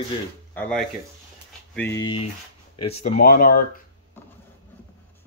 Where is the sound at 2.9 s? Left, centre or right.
Left.